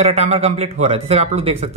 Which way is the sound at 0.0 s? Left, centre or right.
Right.